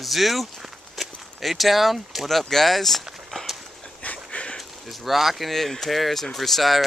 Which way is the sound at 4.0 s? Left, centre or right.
Left.